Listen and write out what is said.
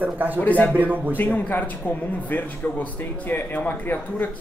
Era um card que eu queria Por exemplo, abrir num booster. Tem um card comum verde que eu gostei, que é uma criatura.